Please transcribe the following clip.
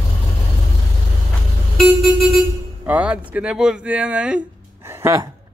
Ó, diz que não é buzina, hein?